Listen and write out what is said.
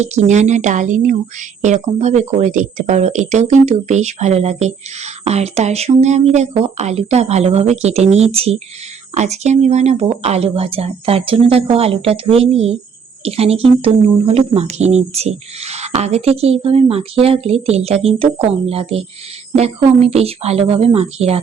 কিনে আনা ডাল এনেও এরকমভাবে করে দেখতে পারো, এতেও কিন্তু বেশ ভালো লাগে। আর তার সঙ্গে আমি দেখো আলুটা ভালোভাবে কেটে নিয়েছি। আজকে আমি বানাবো আলু ভাজা। তার জন্য দেখো আলুটা ধুয়ে নিয়ে এখানে কিন্তু নুন হলুদ মাখিয়ে নিচ্ছি। আগে থেকে এইভাবে মাখিয়ে রাখলে তেলটা কিন্তু কম লাগে। দেখো আমি বেশ ভালোভাবে মাখিয়ে রাখ।